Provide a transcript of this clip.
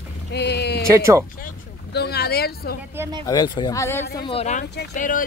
Checho. Don Adelso. Adelso ya. Adelso Morán. Pero